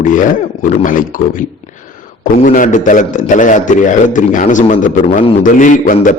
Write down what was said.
ஒரு மலைக்கோவில். கொங்கு நாட்டு தலயாத்திரையாக திரு ஞானசம்பந்த பெருமான் முதலில் வந்த